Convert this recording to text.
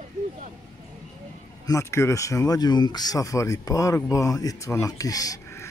Nagykőrösön vagyunk, Safari Parkba, itt van a kis